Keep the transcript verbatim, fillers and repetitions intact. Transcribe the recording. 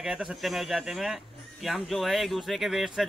गया था सत्यमेव जयते में कि हम जो है एक दूसरे के वेस्ट से।